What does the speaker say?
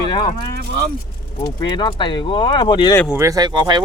แล้ว มาครับผม ปลูกปีนอนไต่นี่ก็พอดีเลย ผู้ไปใส่กอไผ่